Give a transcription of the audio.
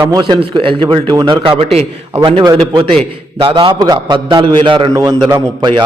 ప్రమోషన్స్కు eligibility ఉన్నారు. కాబట్టి అవన్నీ వదిలిపోతే దాదాపుగా 14,236.